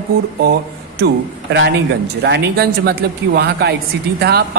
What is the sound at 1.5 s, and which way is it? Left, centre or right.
Speech, right.